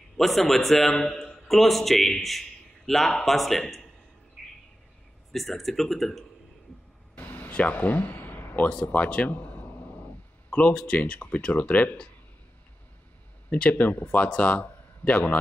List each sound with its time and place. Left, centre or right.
0.2 s a man's voice: centre
4.4 s bird: centre
5.3 s a man's voice: centre
7.2 s a sound: left
7.5 s a sound: left
8.8 s speech: left
10.5 s speech: left
13.6 s a man's voice: left